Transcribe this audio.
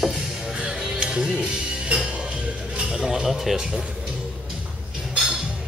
Ooh. I don't know what that tastes like.